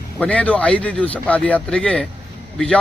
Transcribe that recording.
ಕೊನೆಯದು 5 ದಿವಸ ಪಾದಯಾತ್ರೆಗೆ.